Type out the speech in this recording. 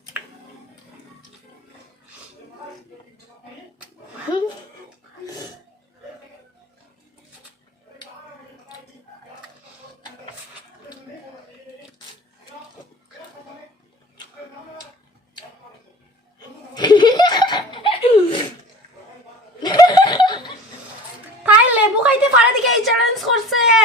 তাই লেবু খাইতে পারে দেখে এই চ্যালেঞ্জ করছে।